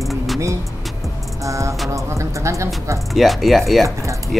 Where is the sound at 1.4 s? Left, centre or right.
Right.